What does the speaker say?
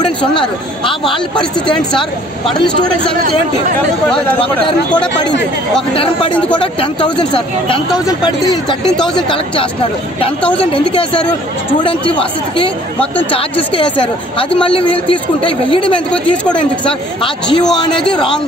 Students ఉన్నారు. ఆ వాళ్ళ పరిస్థితి ఏంటి సార్? పడని స్టూడెంట్స్ సంగతి ఏంటి? ఒక టర్మ్ కూడా పడింది, ఒక టర్మ్ పడింది కూడా 10,000 సార్. 10,000 పడితే 13,000 కలెక్ట్ చేస్తున్నారు. 10,000 ఎందుకు వేశారు? స్టూడెంట్స్ వసతికి మొత్తం ఛార్జెస్కి వేశారు. అది మళ్ళీ వీళ్ళు తీసుకుంటే వెయ్యడం ఎందుకు, తీసుకోవడం ఎందుకు సార్? ఆ జీవో అనేది రాంగ్.